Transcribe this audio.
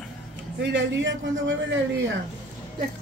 ¿Y la Lía? ¿Cuándo vuelve la Lía?